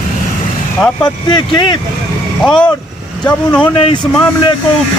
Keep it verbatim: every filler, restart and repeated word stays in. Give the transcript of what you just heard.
आपत्ति की और जब उन्होंने इस मामले को उठा।